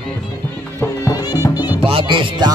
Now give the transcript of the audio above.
Pakistan.